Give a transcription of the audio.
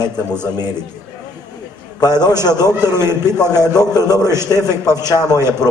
Nemojte mu zamjeriti. Pa je došao doktoru i pitao ga je doktor, dobro je Štefek, pa v čemu je problem?